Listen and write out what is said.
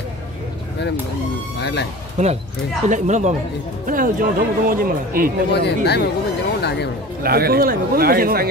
အဲ့ဒါဘာလဲ မလား မလားသွားမယ်။ အဲ့ဒါကျွန်တော်တော့တော့ချင်းမလား။ อืม တော့ချင်းလိုက်မယ်ကိုကျွန်တော်လာခဲ့မလား လာခဲ့ ကိုလိုက်မယ်ကိုမရှင်တော့။